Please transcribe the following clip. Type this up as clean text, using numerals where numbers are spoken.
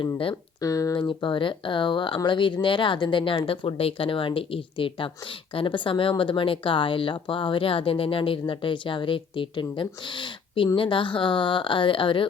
ഉണ്ട്. ഇനിയിപ്പോൾ അവർ നമ്മളെ വിരുന്നേരം ആദ്യം തന്നെ ഉണ്ട് ഫുഡ് കഴിക്കാൻ വേണ്ടി ഇരുത്തിയിട്ടാണ്. കാരണം ഇപ്പോൾ സമയം 9 മണിയൊക്കെ ആയല്ലോ. അപ്പോൾ അവർ ആദ്യം തന്നെയാണ് ഇരുന്നിട്ട് വെച്ചാൽ അവരെ ഇരുത്തിയിട്ടുണ്ട്. പിന്നെ എന്താ അവർ.